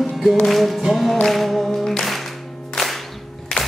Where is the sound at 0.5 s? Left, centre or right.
Centre.